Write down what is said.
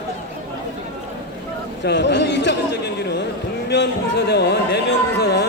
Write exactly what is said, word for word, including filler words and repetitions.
자, 다음 첫 번째 경기는 동면 봉사대와 내면 봉사단.